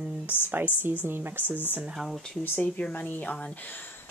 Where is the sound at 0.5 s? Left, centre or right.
Right.